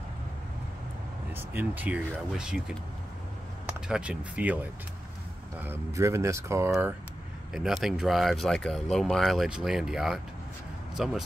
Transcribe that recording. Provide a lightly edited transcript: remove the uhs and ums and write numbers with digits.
This interior, I wish you could touch and feel it. Driven this car, and nothing drives like a low mileage Landyacht. It's almost